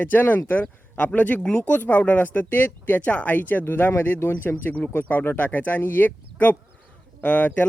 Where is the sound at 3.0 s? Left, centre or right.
Centre.